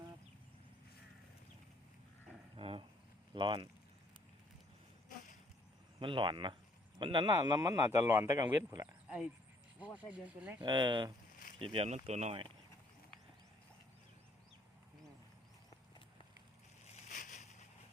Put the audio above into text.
อ้าว ร้อน มันหลอนนะ มันน่าจะหลอนแต่กลางเว็นพู้นแหละ เพราะว่าไส้เดือนตัวเล็ก เออ ขี้เดือนมันตัวน้อย